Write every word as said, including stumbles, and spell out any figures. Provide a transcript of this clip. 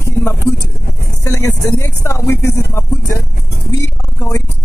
In Maputo, telling us the next time we visit Maputo, we are going to